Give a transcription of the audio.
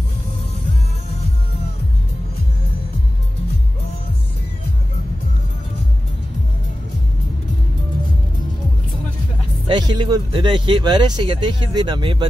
Έχει λίγο, ναι, μ' αρέσει γιατί έχει δύναμη, but